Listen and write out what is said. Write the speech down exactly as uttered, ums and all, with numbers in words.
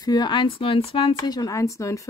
Für eins neunundzwanzig und eins neunundvierzig.